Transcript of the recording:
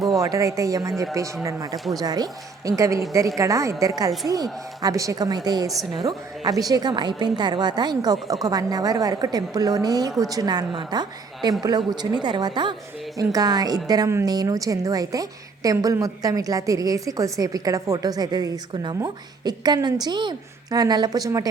Water అయితే ఇయ్యమని చెప్పేసిండు అనమాట పూజారి. ఇంకా వీళ్ళిద్దరు ఇక్కడ ఇద్దరు కలిసి అభిషేకం అయితే చేస్తున్నారు. అభిషేకం అయిపోయిన తర్వాత ఇంకా ఒక 1 అవర్ వరకు టెంపుల్లోనే కూర్చున్నా అనమాట. టెంపుల్లో కూర్చుని తర్వాత ఇంకా ఇద్దరం నేను చందు అయితే టెంపుల్ మొత్తం ఇట్లా తిరిగేసి కొద్దిసేపు ఇక్కడ ఫొటోస్ అయితే తీసుకున్నాము. ఇక్కడ నుంచి నల్లపోచమ్మ.